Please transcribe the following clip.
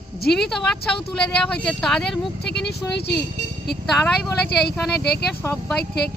জীবিত বাচ্চাও তুলে দেওয়া হয়েছে। তাদের মুখ থেকে নিয়ে শুনেছি কি তারাই বলেছে এইখানে ডেকে সবাই থেকে।